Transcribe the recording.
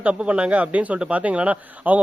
தப்பு பண்ணாங்க அப்படின்னு சொல்லிட்டு பாத்தீங்கன்னா அவங்க.